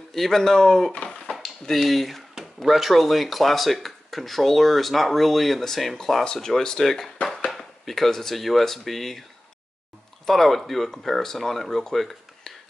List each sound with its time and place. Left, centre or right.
0.1 s speech: centre
0.9 s a sound: left
1.3 s speech: centre
10.2 s speech: centre